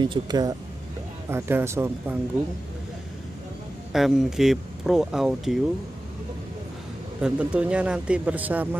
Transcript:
Juga ada sound panggung MG Pro Audio, dan tentunya nanti bersama.